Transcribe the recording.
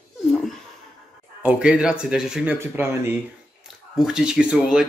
No. OK, draci, takže všechno je připravený. Buchtičky jsou v.